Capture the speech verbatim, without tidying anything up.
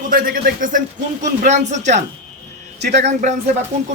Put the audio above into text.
কোথায় থেকে দেখতেছেন, কোন কোন ব্রাঞ্চে চান, চিটাগাং ব্রাঞ্চে বা কোন কোন।